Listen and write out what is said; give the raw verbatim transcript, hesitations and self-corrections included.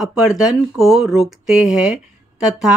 अपरदन को रोकते हैं तथा।